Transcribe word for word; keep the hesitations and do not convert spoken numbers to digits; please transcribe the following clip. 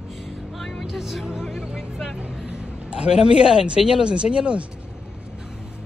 Ay, muchacho, me da vergüenza. A ver, amiga, enséñalos, enséñalos.